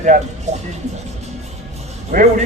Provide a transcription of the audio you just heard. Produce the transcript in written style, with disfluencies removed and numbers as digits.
대한 포기입니다. 왜 우리